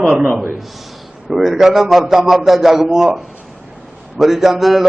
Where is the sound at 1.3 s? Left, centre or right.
Centre.